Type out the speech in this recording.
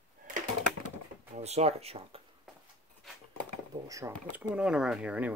Now the socket shrunk. Bolt shrunk. What's going on around here anyway?